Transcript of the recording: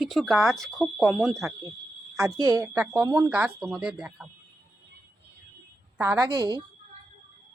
কিছু গাছ খুব কমন থাকে। আজকে একটা কমন গাছ তোমাদের দেখাবো। তার আগে।